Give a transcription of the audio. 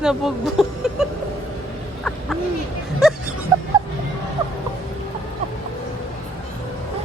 Nabugbog.